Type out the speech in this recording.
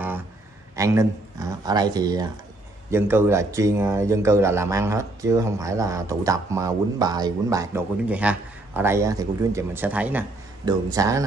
An ninh. Ở đây thì dân cư là chuyên dân cư là làm ăn hết chứ không phải là tụ tập mà quýnh bài quýnh bạc đồ cô chú anh chị ha. Ở đây thì cô chú anh chị mình sẽ thấy nè, đường xá.